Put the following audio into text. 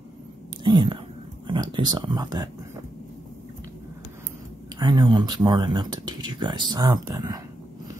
And I gotta do something about that. I know I'm smart enough to teach you guys something.